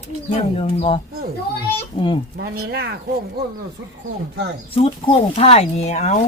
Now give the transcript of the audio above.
ยังอยู่บ่ เออ มานิล่าโค้งโอ้ยสุดโค้งใช่ สุดโค้งท้ายนี่เอา